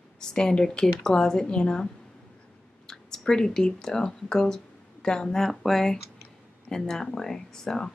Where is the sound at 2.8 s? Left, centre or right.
Centre.